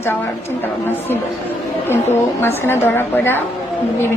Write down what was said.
যাওয়ার চিন্তা ভাবনা ছিল, কিন্তু মাঝখানে ধরা পড়া বিভিন্ন।